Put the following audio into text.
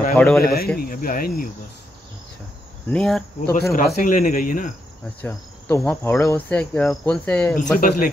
फावड़े वाले बस के? नहीं, अभी आया ही नहीं वो बस। अच्छा नहीं यार, तो वो बस फिर क्रॉसिंग लेने गई है ना। अच्छा, तो वहाँ फावड़े बस से कौन से दूसरी बस?